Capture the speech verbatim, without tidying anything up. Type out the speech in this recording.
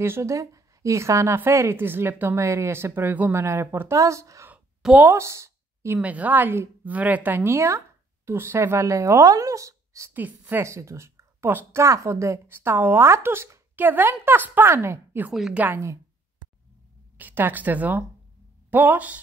Είχα αναφέρει τις λεπτομέρειες σε προηγούμενα ρεπορτάζ, πώς η Μεγάλη Βρετανία τους έβαλε όλους στη θέση τους. Πώς κάθονται στα ΟΑ τους και δεν τα σπάνε οι χουλιγκάνοι. Κοιτάξτε εδώ πώς.